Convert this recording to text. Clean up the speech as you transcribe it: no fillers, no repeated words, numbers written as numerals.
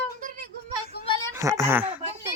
ಹಾಂ.